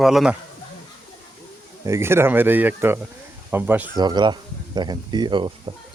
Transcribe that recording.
ভালো না। এই গ্রামের এই একটা অভ্যাস, ঝগড়া, দেখেন কি অবস্থা।